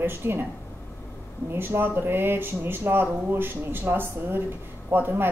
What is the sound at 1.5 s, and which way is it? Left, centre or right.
A woman's voice, right.